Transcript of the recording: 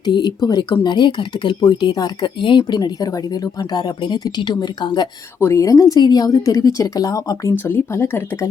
இப்போ வரைக்கும் நிறைய கருத்துக்கள் போயிட்டே தான் இருக்கு. ஏன் இப்படி நடிகர் வடிவேலு பண்றாரு அப்படின்னு திட்டிட்டும் இருக்காங்க. ஒரு இரங்கல் செய்தியாவது தெரிவிச்சிருக்கலாம் அப்படின்னு சொல்லி பல கருத்துக்கள்.